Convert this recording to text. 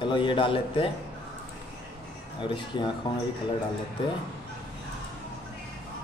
चलो ये डाल लेते हैं और इसकी आंखों में भी कलर डाल लेते हैं।